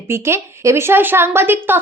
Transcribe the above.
পিকে। এ বিষয়ে সাংবাদিক।